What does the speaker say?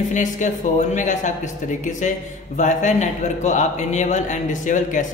Infinix के phone में guys आप किस तरीके से वाईफाई नेटवर्क को आप enable and disable कैसे।